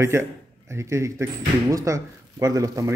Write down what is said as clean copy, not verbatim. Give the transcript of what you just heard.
Así que si gusta, guarde los tamaritos.